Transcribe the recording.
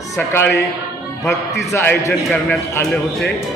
सकाळी भक्तीचं आयोजन करण्यात आले होते.